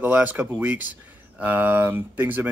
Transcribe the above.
The last couple weeks, things have been